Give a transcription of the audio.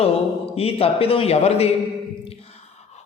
ఈ తప్పిదం ఎవరిది?